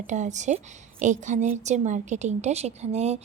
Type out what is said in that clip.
আছে, এইখানের যে মার্কেটিংটা সেখানে।